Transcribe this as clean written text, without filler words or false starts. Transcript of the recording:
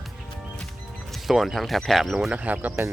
ส่วนทางแถบๆนู้นนะครับ ก็เป็น